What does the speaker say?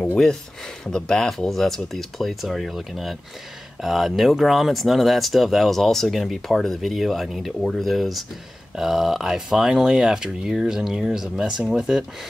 With the baffles, that's what these plates are you're looking at. No grommets, none of that stuff. That was also going to be part of the video. I need to order those. I finally, after years and years of messing with it,